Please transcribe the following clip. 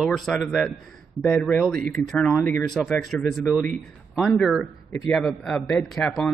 Lower side of that bed rail that you can turn on to give yourself extra visibility. Under, if you have a bed cap on.